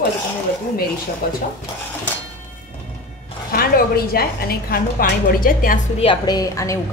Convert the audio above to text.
હોય તો તમે વધુ ઉમેરી શકો છો. ખાંડ ઓગળી જાય અને ખાંડનું પાણી બળી જાય ત્યાં સુધી આપણે આને ઉકાળી.